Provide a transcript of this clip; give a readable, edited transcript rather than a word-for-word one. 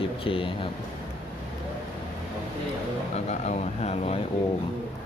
10K ครับ แล้วก็เอา 500 โอห์ม